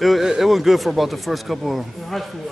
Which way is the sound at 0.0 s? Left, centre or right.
Centre.